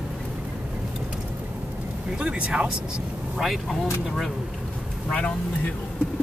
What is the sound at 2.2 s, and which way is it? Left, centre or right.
Speech, centre.